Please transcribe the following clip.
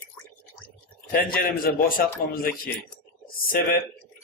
Tenceremize boşaltmamızdaki sebep